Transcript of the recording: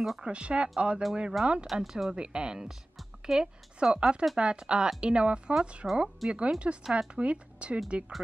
Single crochet all the way round until the end. Okay, so after that, in our fourth row, we are going to start with 2 decrease.